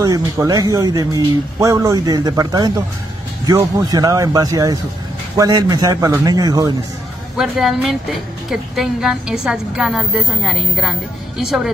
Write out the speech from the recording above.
De mi colegio y de mi pueblo y del departamento, yo funcionaba en base a eso. ¿Cuál es el mensaje para los niños y jóvenes? Pues realmente que tengan esas ganas de soñar en grande y sobre